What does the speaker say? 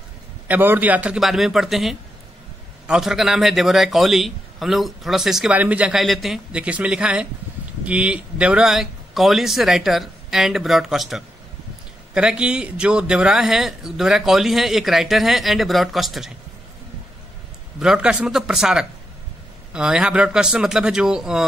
About the author के बारे में पढ़ते हैं। ऑथर का नाम है देवराय कौली। हम लोग थोड़ा सा इसके बारे में भी जानकारी लेते हैं। देखिए इसमें लिखा है कि Deborah Cowley is writer and broadcaster. कह रहा है कि जो देवराय है, देवराय कौली है, एक राइटर है एंड ब्रॉडकास्टर है। ब्रॉडकास्टर मतलब प्रसारक। यहाँ ब्रॉडकास्टर मतलब है जो